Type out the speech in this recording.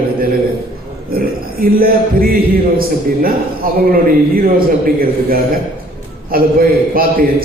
ஜனங்க. இல்லை பெரிய ஹீரோஸ் அப்படின்னா அவங்களுடைய ஹீரோஸ் அப்படிங்கிறதுக்காக அதை போய் பார்த்து.